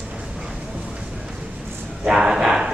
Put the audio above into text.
จาอากาศ